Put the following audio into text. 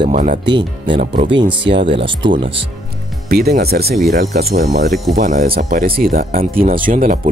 De Manatí, en la provincia de Las Tunas. Piden hacerse viral caso de madre cubana desaparecida, antinación de la